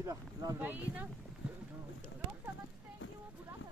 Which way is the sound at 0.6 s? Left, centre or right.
Right.